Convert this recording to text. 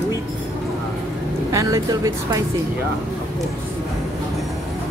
Sweet. And little bit spicy. Yeah, of course.